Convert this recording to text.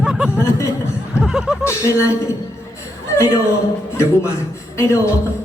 เป็นไร ไอโด เดี๋ยวกูมา ไอโด